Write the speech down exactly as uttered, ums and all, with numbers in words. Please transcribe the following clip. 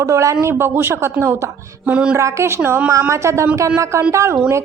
डोळ्यांनी बघू शकत नव्हता. म्हणून राकेशनं मामाच्या धमक्यांना कंटाळून एक.